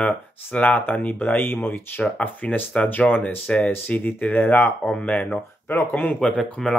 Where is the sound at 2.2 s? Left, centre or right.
Left.